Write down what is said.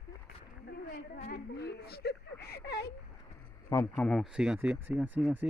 Vamos, vamos, vamos. Sigan, sigan, sigan, sigan, sigan.